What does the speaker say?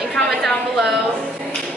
And comment down below.